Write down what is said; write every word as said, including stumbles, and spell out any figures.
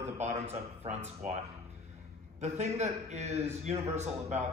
The bottoms up front squat. The thing that is universal about